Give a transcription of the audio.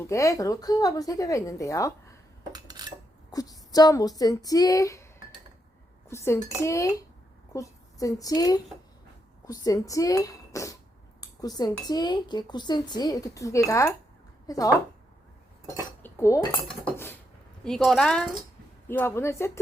2개, 그리고 큰 화분 3개가 있는데요. 9.5cm, 9cm, 9cm, 9cm, 9cm, 이렇게 9cm 이렇게 두 개가 해서 있고, 이거랑 이 화분은 세트.